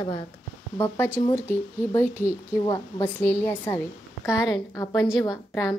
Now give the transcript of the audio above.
भाग. बाप्पाची मूर्ती ही बैठी किंवा बसलेली असावी, कारण आपण जेव्हा प्राण.